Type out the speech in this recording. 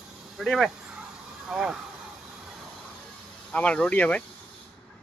ડોડિયાભાઈ, આવો. અમારા ડોડિયાભાઈ.